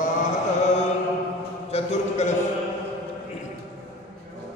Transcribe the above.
चतुर्थ कलश।